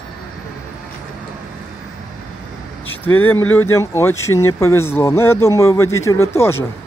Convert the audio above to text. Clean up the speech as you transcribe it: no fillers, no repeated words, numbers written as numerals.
Четверым людям очень не повезло. Но я думаю, водителю тоже.